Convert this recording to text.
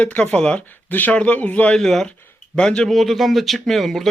Kafalar, dışarıda uzaylılar. Bence bu odadan da çıkmayalım. Burada